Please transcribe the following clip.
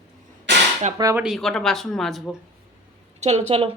তারপর আবার এই কটা বাসন মাজবো। চলো চলো।